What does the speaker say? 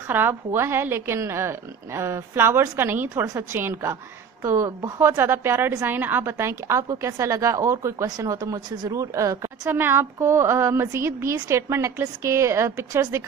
ख़राब हुआ है, लेकिन फ्लावर्स का नहीं, थोड़ा सा चेन का। तो बहुत ज़्यादा प्यारा डिज़ाइन है। आप बताएं कि आपको कैसा लगा और कोई क्वेश्चन हो तो मुझसे ज़रूर। अच्छा, मैं आपको मज़ीद भी स्टेटमेंट नेकलेस के पिक्चर्स दिखा।